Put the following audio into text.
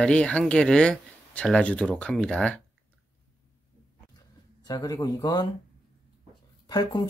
한 개를 잘라주도록 합니다. 자, 그리고 이건 팔꿈치.